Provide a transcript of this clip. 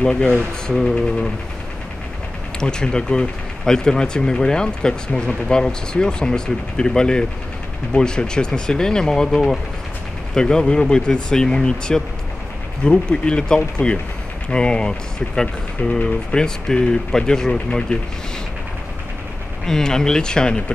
Предлагают очень такой альтернативный вариант, как можно побороться с вирусом, если переболеет большая часть населения молодого, тогда выработается иммунитет группы или толпы. Вот. Как, в принципе, поддерживают многие англичане.